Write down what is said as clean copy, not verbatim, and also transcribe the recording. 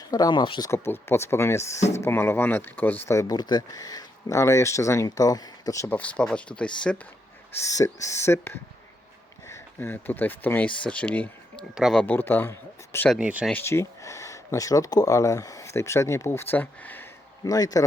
Rama, wszystko pod spodem jest pomalowane, tylko zostały burty. No ale jeszcze zanim to trzeba wspawać tutaj syp tutaj w to miejsce, czyli prawa burta w przedniej części na środku, ale w tej przedniej połówce. No i teraz